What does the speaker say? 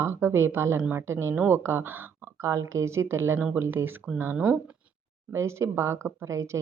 బాగా వేపాలన్నమాట. నేను ఒక 1/4 కేజీ తెల్ల నువ్వులు తీసుకున్నాను. వేసి బాగా ఫ్రై.